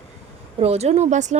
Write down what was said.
రోజూ నువ్వు బస్సులో.